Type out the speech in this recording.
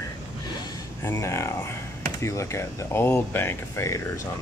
And now, if you look at the old bank of faders on